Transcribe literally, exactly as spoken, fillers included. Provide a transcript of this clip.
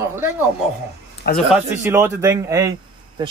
Noch länger machen. Also falls sich die Leute denken, ey, der